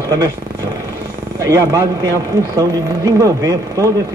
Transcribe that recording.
E a base tem a função de desenvolver todo esse